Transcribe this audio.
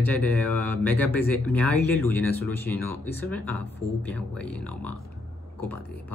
ကြိုက်တယ် megapixel အများကြီးလေးလိုချင်တယ်ဆိုလို့ရှိရင်တော့ A7R4 ပြန်ဝယ်ရင်တော့မှကိုပါသေးတယ်။